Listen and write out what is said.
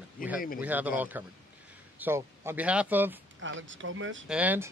We have it all covered. So on behalf of Alex Gomez and